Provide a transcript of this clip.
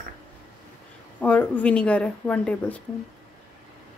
और विनीगर है 1 टेबलस्पून।